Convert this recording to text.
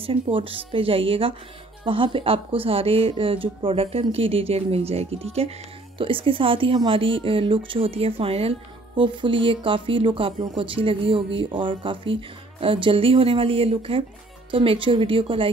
Post पे जाइएगा, वहाँ पे आपको सारे जो प्रोडक्ट है उनकी डिटेल मिल जाएगी, ठीक है। तो इसके साथ ही हमारी लुक जो होती है फाइनल, होपफुली ये काफ़ी लुक आप लोगों को अच्छी लगी होगी और काफ़ी जल्दी होने वाली ये लुक है। तो make sure video को लाइक।